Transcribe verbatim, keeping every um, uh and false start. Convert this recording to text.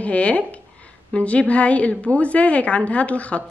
هيك بنجيب هاي البوزة هيك عند هذا الخط.